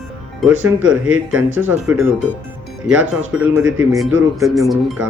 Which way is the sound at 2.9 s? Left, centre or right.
Right.